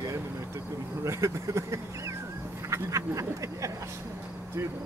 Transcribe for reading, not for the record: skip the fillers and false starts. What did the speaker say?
End and I took him right. Dude.